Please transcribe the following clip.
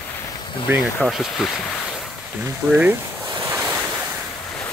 And being a cautious person. Being brave.